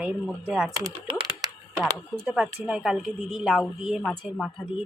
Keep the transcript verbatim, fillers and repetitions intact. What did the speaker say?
এর মধ্যে আছে একটু, দাঁড়াও খুলতে পারছি না। ওই কালকে দিদি লাউ দিয়ে মাছের মাথা দিয়ে।